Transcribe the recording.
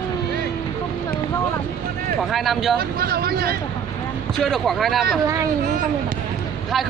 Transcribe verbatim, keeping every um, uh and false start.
Không nhớ rõ lắm. Khoảng hai năm chưa? Chưa được khoảng hai năm à? Từ hai nghìn không trăm mười bảy.